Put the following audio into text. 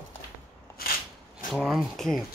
Storm Camp.